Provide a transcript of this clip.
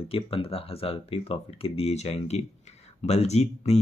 के 15,000 रुपये प्रॉफिट के दिए जाएंगे। बलजीत ने।